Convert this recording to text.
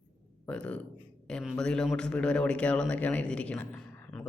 അപ്പോൾ ഇത് 80 kilometre speed വരെ ഓടിക്കാവുള്ളൂ എന്നൊക്കെയാണ് എഴുതിയിരിക്കുന്നത്. നമുക്ക്.